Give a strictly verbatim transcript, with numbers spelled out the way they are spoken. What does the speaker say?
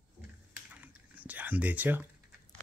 이제 안 되죠?